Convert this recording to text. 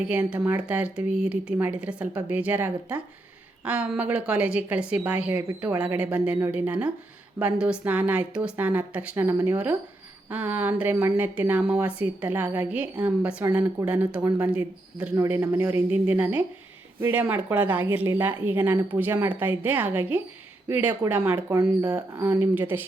ಅಡುಗೆ ಅಂತ ಮಾಡ್ತಾ ಇರ್ತೀವಿ. ಈ ರೀತಿ ಮಾಡಿದರೆ ಸ್ವಲ್ಪ ಬೇಜಾರಾಗುತ್ತಾ. ಮಗಳು ಕಾಲೇಜಿಗೆ ಕಳಿಸಿ ಬಾಯ್ ಹೇಳಿಬಿಟ್ಟು ಒಳಗಡೆ ಬಂದೆ ನೋಡಿ ನಾನು. ಬಂದು ಸ್ನಾನ ಆಯಿತು. ಸ್ನಾನ ಆದ ತಕ್ಷಣ ನಮ್ಮ ಮನೆಯವರು ಅಂದರೆ ಮಣ್ಣೆತ್ತಿನ ಅಮಾವಾಸ್ಯೆ ಇತ್ತಲ್ಲ, ಹಾಗಾಗಿ ಬಸವಣ್ಣನ ಕೂಡ ತೊಗೊಂಡು ಬಂದಿದ್ರು ನೋಡಿ ನಮ್ಮ ಮನೆಯವರು. ಹಿಂದಿನ ದಿನವೇ ವೀಡಿಯೋ ಮಾಡ್ಕೊಳ್ಳೋದಾಗಿರಲಿಲ್ಲ. ಈಗ ನಾನು ಪೂಜೆ ಮಾಡ್ತಾಯಿದ್ದೆ, ಹಾಗಾಗಿ ವೀಡಿಯೋ ಕೂಡ ಮಾಡ್ಕೊಂಡು ನಿಮ್ಮ ಜೊತೆ.